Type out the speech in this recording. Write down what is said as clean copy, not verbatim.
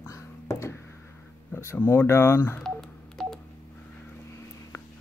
Go some more down.